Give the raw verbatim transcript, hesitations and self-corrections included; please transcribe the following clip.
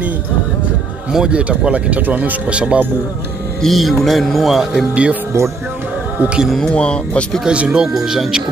Moja itakuwa laki tatu na nusu kwa sababu hii unayonunua M D F board, ukinunua kwa spika hizi ndogo za inchi.